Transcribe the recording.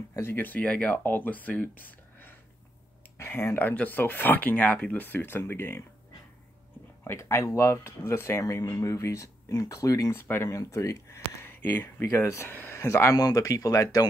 As you can see, I got all the suits. And I'm just so fucking happy the suit's in the game. Like, I loved the Sam Raimi movies, including Spider-Man 3, because I'm one of the people that don't